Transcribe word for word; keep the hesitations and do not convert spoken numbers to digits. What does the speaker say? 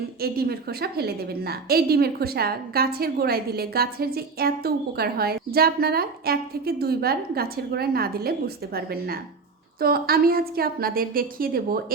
এই ডিমের খোসা ফেলে দেবেন না। এই ডিমের খোসা গাছের গোড়ায় দিলে গাছের যে এত উপকার হয়, যা আপনারা এক থেকে দুইবার গাছের গোড়ায় না দিলে বুঝতে পারবেন না। তো আমি আজকে আপনাদের দেখিয়ে দেব।